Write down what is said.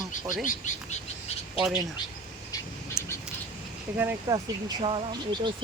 পড়ে, পড়ে না। এখানে একটা আছে বিশাল আম, এটা হচ্ছে।